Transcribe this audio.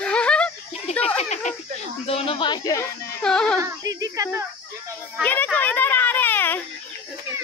दोनों भाई बहन हैं। दीदी का तो ये देखो इधर आ रहे हैं।